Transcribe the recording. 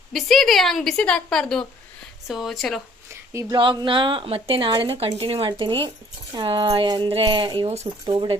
ಬಿಸಿ ಇದೆ, ಹಂಗೆ ಬಿಸಿದು ಹಾಕ್ಬಾರ್ದು. ಸೊ ಚಲೋ, ಈ ಬ್ಲಾಗ್ನ ಮತ್ತೆ ನಾಳೆನೂ ಕಂಟಿನ್ಯೂ ಮಾಡ್ತೀನಿ. ಅಂದರೆ ಅಯ್ಯೋ, ಸುಟ್ಟೋಗ್ಬಿಡತ್ತೆ.